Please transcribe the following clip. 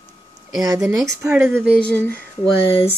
The next part of the vision was